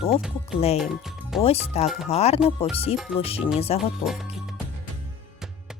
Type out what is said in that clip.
Заготовку клеєм. Ось так гарно по всій площині заготовки.